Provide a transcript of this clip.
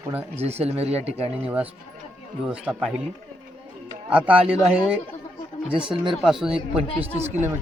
पुन्हा जैसलमेर या ठिकाणी निवास व्यवस्था पाहिली. आता आलेलो आहे जैसलमेरपासून एक 25-30 किलोमीटर.